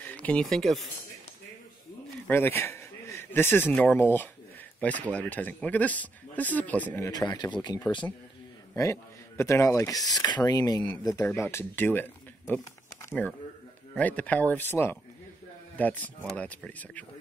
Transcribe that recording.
Can you think of, right, like, this is normal bicycle advertising. Look at this. This is a pleasant and attractive looking person, right? But they're not like screaming that they're about to do it. Oop, come here. Right? The power of slow. That's, well, that's pretty sexual.